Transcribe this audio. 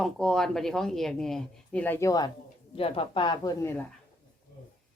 องก่อนบัดนี้ของเอกนี่นี่ละยอดผ้าป่าเพิ่นนี่ล่ะ